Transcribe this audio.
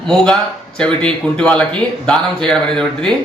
మూగ, చెవిటి, కుంటి వాళ్ళకి దానం చేయడం అనేటువంటిది.